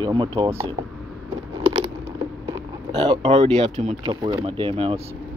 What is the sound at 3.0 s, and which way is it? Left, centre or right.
Speech, centre.